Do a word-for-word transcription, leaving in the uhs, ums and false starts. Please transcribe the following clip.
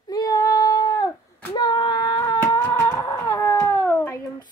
No! No! I am.